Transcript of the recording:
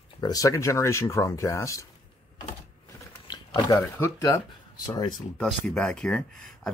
I've got a second generation Chromecast. I've got it hooked up. Sorry, it's a little dusty back here. I've